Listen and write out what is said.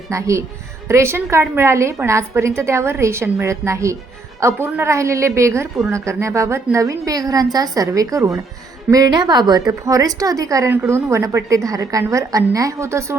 नाही. Ration card मिळाले, पण आजपर्यंत त्यावर रेशन मिळत नाही. अपूर्ण राहिलेले बेघर पूर्ण करण्याबाबत, नवीन बेघरांचा सर्वे करून मिळण्याबाबत फॉरेस्ट अधिकाऱ्यांकडून वनपट्टेधारकांवर अन्याय होत असून.